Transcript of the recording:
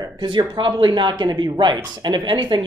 Because you're probably not going to be right. And if anything,